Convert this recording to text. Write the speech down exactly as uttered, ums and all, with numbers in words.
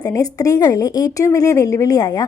തന്നെ സ്ത്രീകളിലെ ഏറ്റവും വലിയ വെല്ലുവിളിയായ.